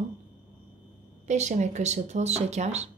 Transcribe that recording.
5 yemek kaşığı toz şeker.